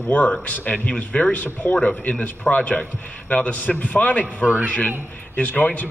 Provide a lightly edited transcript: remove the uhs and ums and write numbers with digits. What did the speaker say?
Works, and he was very supportive in this project. Now, the symphonic version is going to